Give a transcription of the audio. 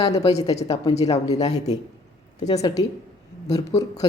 आलं पाहिजे त्याच्यात आपण जे लावलेलं आहे ते. त्याच्यासाठी भरपूर खत.